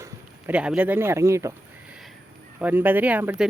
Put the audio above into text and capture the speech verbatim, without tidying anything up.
അപ്പോൾ രാവിലെ തന്നെ ഇറങ്ങി കേട്ടോ. ഒൻപതര ആകുമ്പോഴത്തേനും.